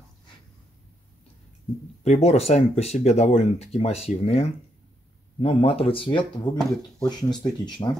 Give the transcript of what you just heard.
Приборы сами по себе довольно-таки массивные, но матовый цвет выглядит очень эстетично.